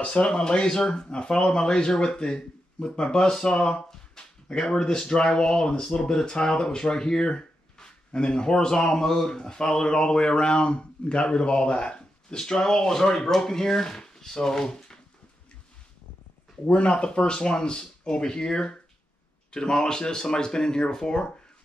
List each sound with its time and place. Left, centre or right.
0.0 s speech: left; by 15.0 s centre
16.6 s speech: left